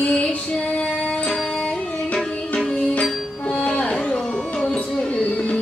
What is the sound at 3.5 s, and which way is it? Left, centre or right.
Music, left.